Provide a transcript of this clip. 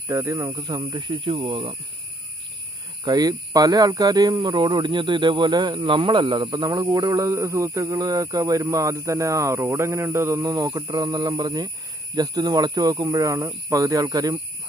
നമുക്ക് സംരക്ഷിച്ചു പോകാം. പല ആൾക്കാരെയും റോഡ് ഒടിഞ്ഞത് ഇതേപോലെ നമ്മളല്ല. അപ്പം നമ്മൾ കൂടെയുള്ള സുഹൃത്തുക്കളൊക്കെ വരുമ്പോൾ ആദ്യം തന്നെ ആ റോഡ് എങ്ങനെയുണ്ട് അതൊന്ന് നോക്കട്ടെ എന്നെല്ലാം പറഞ്ഞ് ജസ്റ്റ് ഒന്ന് വളച്ചു നോക്കുമ്പോഴാണ് പകുതി ആൾക്കാരെയും.